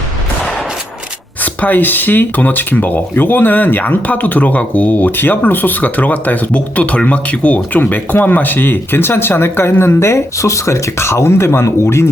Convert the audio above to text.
스파이시 도너치킨 버거. 요거는 양파도 들어가고 디아블로 소스가 들어갔다 해서 목도 덜 막히고 좀 매콤한 맛이 괜찮지 않을까 했는데 소스가 이렇게 가운데만 올인이.